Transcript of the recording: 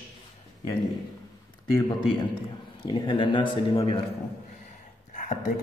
يعني كتير بطيء انت. يعني هلا الناس اللي ما بيعرفوا حتى.